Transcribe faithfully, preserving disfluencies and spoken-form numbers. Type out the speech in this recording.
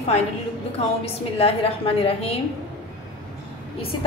Finally look दिखाऊं। बिस्मिल्लाहिर्रहमानिर्रहीम। इसी।